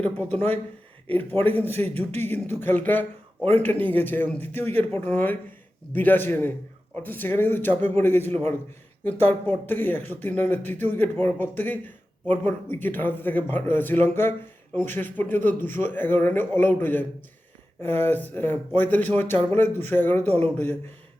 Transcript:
পতন হয়। এরপরে কিন্তু সেই জুটি কিন্তু খেলাটা অনেকটা নিয়ে গেছে এবং দ্বিতীয় উইকেট পতন হয় 82 রানে, অর্থাৎ সেখানে কিন্তু চাপে পড়ে গেছিলো ভারত। কিন্তু তারপর থেকেই 103 রানের তৃতীয় উইকেট পড়ার পর থেকেই পরপর উইকেট হারাতে থাকে শ্রীলঙ্কা এবং শেষ পর্যন্ত 211 রানে অল আউট হয়ে যায়। 45 ওভার 4 বলে 211-তে অল আউট হয়ে যায়।